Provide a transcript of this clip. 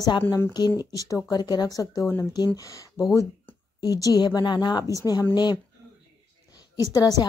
से आप नमकीन स्टॉक करके रख सकते हो। नमकीन बहुत इजी है बनाना। अब इसमें हमने इस तरह से।